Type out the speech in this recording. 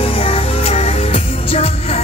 인정하.